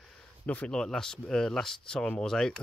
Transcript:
Nothing like last time I was out.